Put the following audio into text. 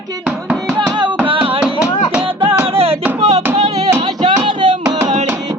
દુનિયા ઉગાડી, તે દાડે દીપો પડે આશા રે મળી.